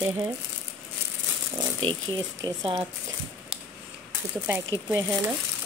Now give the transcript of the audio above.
हैं। और देखिए इसके साथ ये तो पैकेट में है ना।